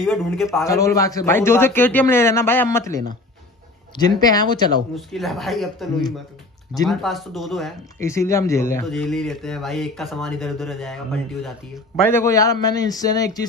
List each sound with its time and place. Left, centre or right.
0.0 s speech: centre
0.7 s a man's voice: centre
4.9 s speech: centre
12.1 s a man's voice: centre